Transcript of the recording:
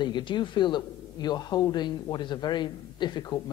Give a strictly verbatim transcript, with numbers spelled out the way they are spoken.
Do you feel that you're holding what is a very difficult